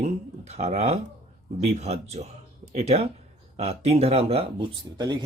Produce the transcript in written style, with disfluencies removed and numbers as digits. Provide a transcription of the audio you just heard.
ধারা বিভাজ্য, এটা তিন ধারা আমরা বুঝছি। তাহলে।